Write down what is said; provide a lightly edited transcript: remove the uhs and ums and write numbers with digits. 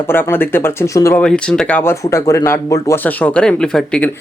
তারপরে আপনারা দেখতে পাচ্ছেন সুন্দরভাবে হিটসিনটাকে আবার ফুটা করে nut bolt washer সহকারে এমপ্লিফায়ারটিকে।